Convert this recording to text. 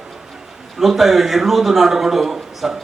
150 200 ನಾಟಕಗಳು.